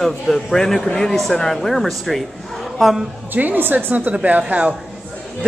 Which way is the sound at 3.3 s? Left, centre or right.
Right.